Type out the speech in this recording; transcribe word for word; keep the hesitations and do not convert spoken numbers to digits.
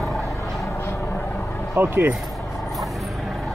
Okay.